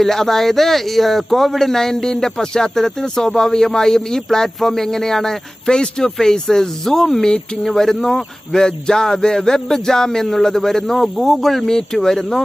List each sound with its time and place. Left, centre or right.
0.0 s speech: centre
7.2 s speech: centre